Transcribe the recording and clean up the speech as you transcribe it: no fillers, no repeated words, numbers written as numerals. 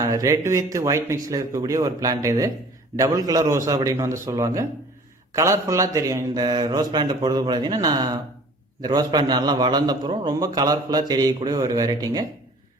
Red with white மிக்ஸில் இருக்கக்கூடிய ஒரு plant இது. டபுள் கலர் ரோஸா அப்படின்னு வந்து சொல்லுவாங்க. கலர்ஃபுல்லாக தெரியும். இந்த ரோஸ் பிளான்ட்டை பொறுத்த பார்த்தீங்கன்னா, நான் இந்த ரோஸ் பிளான்ட் நல்லா வளர்ந்தப்புறம் ரொம்ப கலர்ஃபுல்லாக தெரியக்கூடிய ஒரு வெரைட்டிங்க.